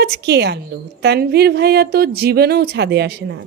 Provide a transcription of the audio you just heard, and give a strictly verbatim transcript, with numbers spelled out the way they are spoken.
আজ কে আনলো? তানভীর ভাইয়া তো জীবনেও ছাদে আসে না।